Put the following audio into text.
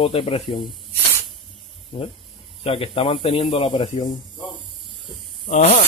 Bote presión. ¿Eh? O sea que está manteniendo la presión. Ajá.